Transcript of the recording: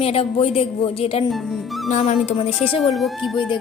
একটা বই দেখবো, যেটার নাম আমি তোমাদের শেষে বলবো কী বই দেখবো।